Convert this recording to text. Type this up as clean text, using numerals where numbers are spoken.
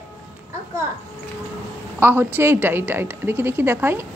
অ হচ্ছে এইটা, এইটা, এইটা। দেখি দেখি দেখাই।